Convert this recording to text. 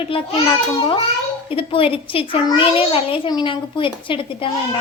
വീട്ടിലൊക്കെ ഉണ്ടാക്കുമ്പോൾ ഇത് പൊരിച്ച് ചെമ്മീൻ, വലിയ ചെമ്മീനാണെങ്കിൽ പൊരിച്ചെടുത്തിട്ടാണ്.